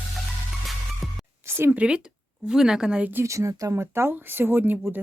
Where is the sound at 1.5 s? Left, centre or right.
Right.